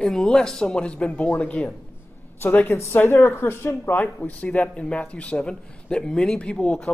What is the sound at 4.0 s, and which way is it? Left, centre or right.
Speech, left.